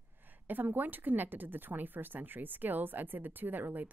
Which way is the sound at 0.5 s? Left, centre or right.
Right.